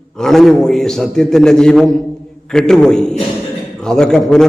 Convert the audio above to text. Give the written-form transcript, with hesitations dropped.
അണഞ്ഞുപോയി, സത്യത്തിന്റെ ദീപം കെട്ടുപോയി. അതൊക്കെ.